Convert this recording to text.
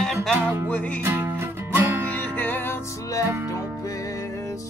Highway. Roll your heads left, don't pass.